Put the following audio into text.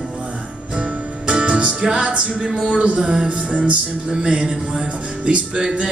There's got to be more to life than simply man and wife. At least back then.